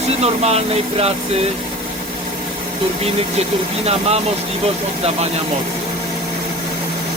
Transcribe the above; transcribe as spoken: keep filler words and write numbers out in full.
Przy normalnej pracy turbiny, gdzie turbina ma możliwość oddawania mocy.